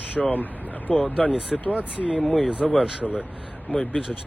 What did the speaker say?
Що по даній ситуації ми завершили, ми більше.